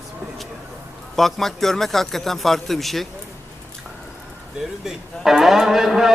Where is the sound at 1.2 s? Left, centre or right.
Centre.